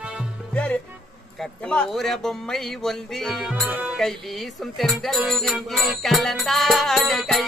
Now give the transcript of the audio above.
பேரு. கற்பூர பொம்மை ஒன்றி கை வீசும் தென்றல் இங்கு கலந்தாட கை.